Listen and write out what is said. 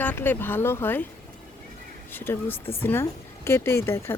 কাটলে ভালো হয় সেটা বুঝতেছি না, কেটেই দেখা।